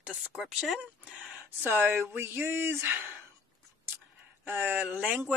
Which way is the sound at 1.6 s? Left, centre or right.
Right.